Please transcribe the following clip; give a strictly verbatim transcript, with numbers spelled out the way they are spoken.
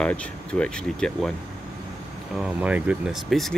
To actually get one. Oh my goodness. Basically,